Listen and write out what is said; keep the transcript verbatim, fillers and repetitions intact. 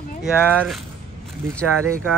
यार बेचारे का।